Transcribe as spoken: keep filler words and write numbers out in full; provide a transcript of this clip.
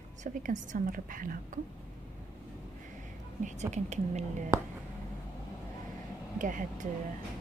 صافي كنستمر بحال هكا حتى كنكمل كاع هاد.